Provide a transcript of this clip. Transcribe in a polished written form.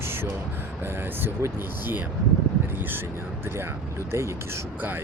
Що сьогодні є рішення для людей, які шукають.